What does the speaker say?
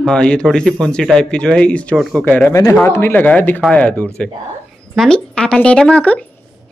हाँ, ये थोड़ी सी फुंसी टाइप की जो है इस चोट को कह रहा है। मैंने हाथ नहीं लगाया, दिखाया है दूर से। मम्मी एप्पल दे दो मोको।